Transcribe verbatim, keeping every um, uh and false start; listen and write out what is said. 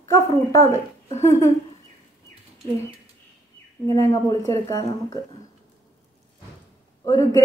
ഒക്കെ ഫ്രൂട്ടാ അത്. ഇങ്ങനെ അങ്ങ് പൊളിച്ചെടുക്കാം നമുക്ക്. ഒരു.